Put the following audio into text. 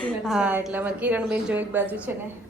હા, એટલે અમારે કિરણબેન જો એક બાજુ છે ને.